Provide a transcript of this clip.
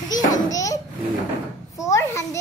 300, 400.